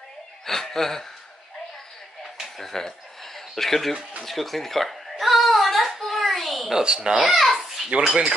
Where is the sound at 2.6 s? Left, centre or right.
Centre.